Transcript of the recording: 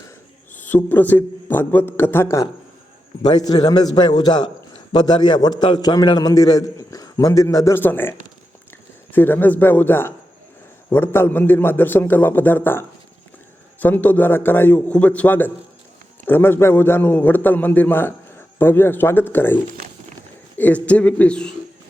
સુપ્રસિદ્ધ ભાગવત કથાકાર ભાઈ શ્રી રમેશભાઈ ઓઝા પધાર્યા વડતાલ સ્વામિનારાયણ મંદિરના દર્શને. શ્રી રમેશભાઈ ઓઝા વડતાલ મંદિરમાં દર્શન કરવા પધારતા સંતો દ્વારા કરાયું ખૂબ જ સ્વાગત. રમેશભાઈ ઓઝાનું વડતાલ મંદિરમાં ભવ્ય સ્વાગત કરાયું. એસજીવીપી.